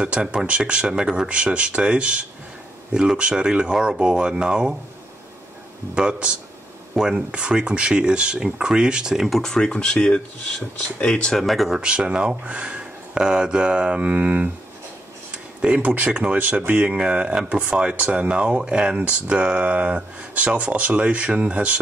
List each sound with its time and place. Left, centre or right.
0.0 s speech: centre
5.9 s speech: centre
9.4 s speech: centre
11.3 s speech: centre
11.8 s speech: centre
18.9 s speech: right